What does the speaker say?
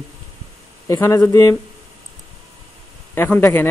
এখানে যদি এখন দেখেন।